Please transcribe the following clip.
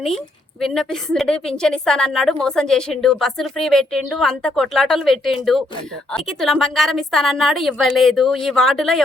విన్నపిస్తున్నాడు, pension ఇస్తానన్నాడు, మోసం చేసిండు. బస్సులు ఫ్రీ పెట్టిండు, అంత కొట్లాటలు పెట్టిండు. తులం బంగారం ఇస్తానన్నాడు, ఇవ్వలేదు. ఈ వార్డులో.